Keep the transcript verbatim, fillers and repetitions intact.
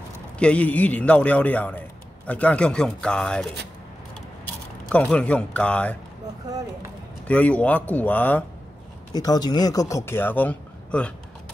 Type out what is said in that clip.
叫伊鱼鳞落了了咧，啊，敢去予去予咬的咧？敢有可能去予咬的？无可能。对，伊活久啊，伊头前彼个阁哭起来讲，好。